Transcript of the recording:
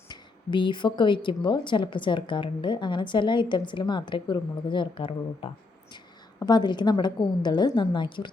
ബീഫൊക്കെ വയ്ക്കുമ്പോൾ ചിലപ്പോൾ ചേർക്കാറുണ്ട്. അങ്ങനെ ചില ഐറ്റംസിൽ മാത്രമേ കുരുമുളക് ചേർക്കാറുള്ളൂ കേട്ടോ. അപ്പോൾ അതിലേക്ക് നമ്മുടെ കൂന്തൽ നന്നാക്കി.